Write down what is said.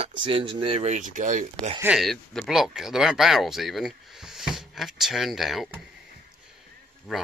That's the engine there ready to go. The head, the block, the barrels even, have turned out.